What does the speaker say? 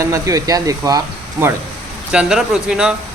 હોય ત્યાં દેખવા મળે. ચંદ્ર પૃથ્વીનો.